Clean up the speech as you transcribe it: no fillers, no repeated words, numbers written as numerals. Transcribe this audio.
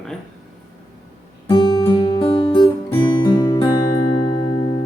Né?